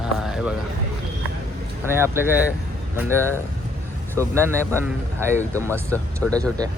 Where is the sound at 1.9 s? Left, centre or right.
Centre.